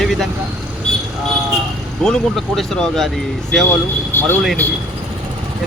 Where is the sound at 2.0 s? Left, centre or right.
Centre.